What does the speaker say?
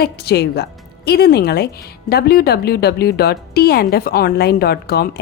ചെയ്യുക. ഇത് നിങ്ങളെ www.tandfonline.com.